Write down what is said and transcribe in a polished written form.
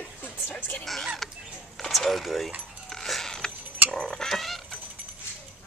It starts getting mean. That's ugly.